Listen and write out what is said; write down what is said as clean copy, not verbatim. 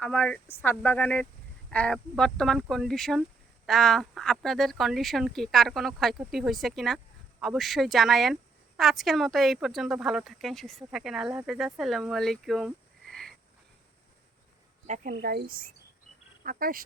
আমার ছাদ বাগানের বর্তমান কন্ডিশন। তা আপনাদের কন্ডিশন কি, কার কোনো ক্ষয়ক্ষতি হয়েছে কিনা অবশ্যই জানায়েন। তো আজকের মতো এই পর্যন্ত, ভালো থাকেন, সুস্থ থাকেন, আল্লাহ হাফেজ, আসসালামু আলাইকুম। দেখেন গাইস, আকাশ।